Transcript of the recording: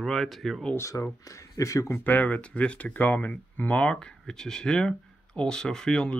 Right here also, if you compare it with the Garmin Marq, which is here, also 300